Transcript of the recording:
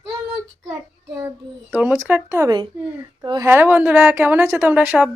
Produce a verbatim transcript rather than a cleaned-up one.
তরমুজ কাটতে হবে। তরমুজ কাটতে হবে। হুম। তো হ্যালো বন্ধুরা, কেমন আছো তোমরা সব?